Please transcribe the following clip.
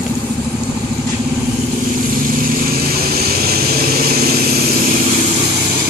(no speech)